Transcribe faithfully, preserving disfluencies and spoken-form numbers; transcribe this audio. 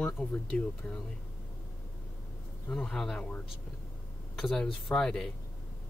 Weren't overdue, apparently. I don't know how that works, but because I was Friday.